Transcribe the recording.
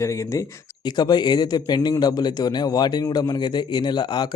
జరిగింది. ఇకపై ఏదైతే పెండింగ్ డబ్బులు అయితే ఉన్నాయో వాటిని కూడా మనకైతే ఈ నెల ఆఖరి.